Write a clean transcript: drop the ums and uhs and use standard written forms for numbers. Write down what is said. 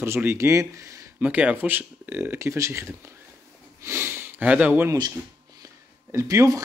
يخرجوا les gaines، ما كيعرفوش كيفاش يخدم. هذا هو المشكل. ال pieuvre.